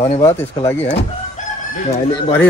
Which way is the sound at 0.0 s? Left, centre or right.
Centre.